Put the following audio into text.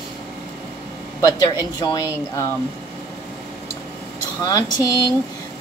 But they're enjoying taunting.